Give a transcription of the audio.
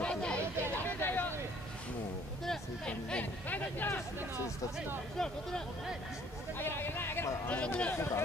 っていただいて、もうそういう感じで選手たちとも、まあ、今回。